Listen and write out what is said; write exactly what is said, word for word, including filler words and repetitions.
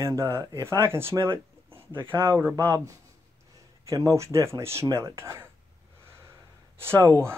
And uh, if I can smell it, the coyote or Bob can most definitely smell it. So.